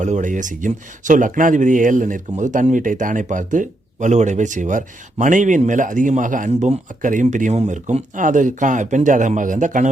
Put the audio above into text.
வலுவடைய செய்யும். ஸோ லக்னாதிபதி 7ல் நிற்கும்போது தன் வீட்டை தானே பார்த்து வலுவடைவை செய்வார். மனைவியின் மேலே அதிகமாக அன்பும் அக்கறையும் பிரியமும் இருக்கும். அது பெண் ஜாதகமாக இருந்தால்.